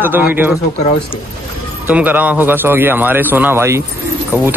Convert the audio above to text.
तो वीडियो में शौक कराओ इसके, तुम कराओ आंखों का शौक। ये हमारे सोना भाई कबूतर।